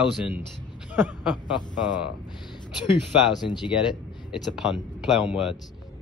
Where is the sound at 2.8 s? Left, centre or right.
Centre.